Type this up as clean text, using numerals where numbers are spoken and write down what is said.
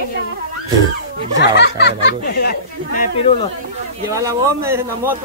Ya va a caer la bruta. Pirulo, lleva la bomba en la moto.